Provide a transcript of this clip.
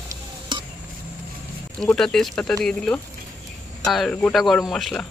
গোটা তেজপাতা দিয়ে দিল আর গোটা গরম মশলা।